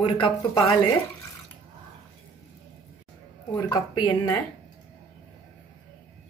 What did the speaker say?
ஒரு கப்பு பால், ஒரு கப்பு எண்ணெய்.